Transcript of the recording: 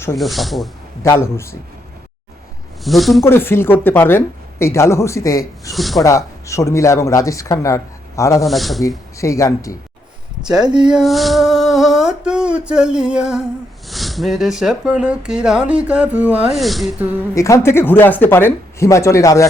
শৈল শহর ডালহৌসি। নতুন করে ফিল করতে পারবেন এই ডালহৌসিতে শ্যুট করা শর্মিলা এবং রাজেশ খান্নার আরাধনা ছবির সেই গানটি। चलिया तू चलिया मेरे सपनों की रानी कब आएगी तू। এখান থেকে ঘুরে আসতে পারেন হিমাচলের আরও এক।